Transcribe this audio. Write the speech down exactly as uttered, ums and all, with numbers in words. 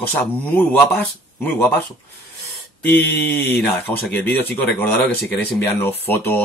Cosas muy guapas, muy guapas. Y nada, dejamos aquí el vídeo, chicos. Recordaros que si queréis enviarnos fotos,